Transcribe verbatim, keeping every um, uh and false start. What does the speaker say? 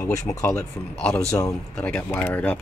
Whatchamacallit from AutoZone that I got wired up.